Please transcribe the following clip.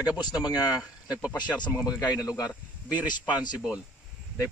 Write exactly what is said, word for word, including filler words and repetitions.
Gabos na mga nagpapasyar sa mga magagayon na lugar, be responsible.